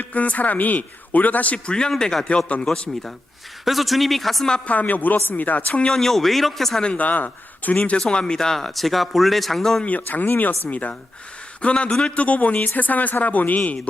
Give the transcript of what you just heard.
끈 사람이 오히려 다시 불량배가 되었던 것입니다. 그래서 주님이 가슴 아파하며 물었습니다. 청년이여, 왜 이렇게 사는가? 주님 죄송합니다. 제가 본래 장님이었습니다. 그러나 눈을 뜨고 보니, 세상을 살아보니